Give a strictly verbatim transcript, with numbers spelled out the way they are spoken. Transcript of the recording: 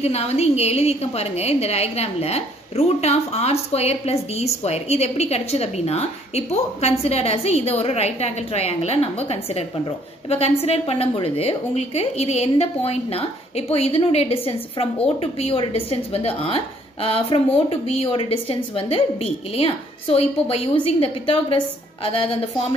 நான் வந்து இங்க எழுதியிருக்கேன் பாருங்க இந்த டயக்ராம்ல root of r square plus d square. இது எப்படி கிடைச்சது அப்படின்னா, இப்போ கன்சிடர்ட் as இதை ஒரு ரைட் ஆங்கிள் ட்ரையாங்கிளா நம்ம கன்சிடர் பண்றோம். இப்போ கன்சிடர் பண்ணும் பொழுது உங்களுக்கு இது எந்த பாயிண்ட்னா, இப்போ இதனுடைய distance from O to P ஓட டிஸ்டன்ஸ் வந்து R, from O to B ஓட டிஸ்டன்ஸ் வந்து டி இல்லையா? ஸோ இப்போ by using the Pythagoras, அதாவது அந்த ஃபார்முலா.